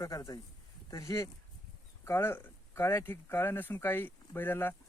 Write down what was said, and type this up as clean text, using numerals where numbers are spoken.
प्रकारचं आहे. तर हे काळं नसून काही बैलाला.